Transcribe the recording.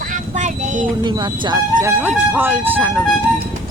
পূর্ণিমার চাঁদ যেন ঝলসানো রুটি।